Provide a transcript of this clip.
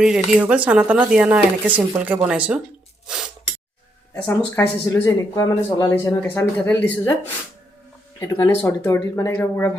Ready হৈ গ'ল। চানা টানা দিয়া নাই, এনেকৈ চিম্পলকৈ বনাইছোঁ। এচামুচ খাই চাইছিলোঁ যে এনেকুৱা মানে জ্বলা লাগিছে নহয়, কেঁচা মিঠাতেল দিছোঁ যে, সেইটো কাৰণে চৰ্দি তৰ্দিত মানে একদম পূৰা।